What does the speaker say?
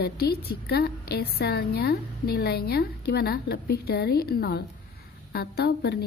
Jadi jika E selnya nilainya gimana? Lebih dari 0 atau bernilai.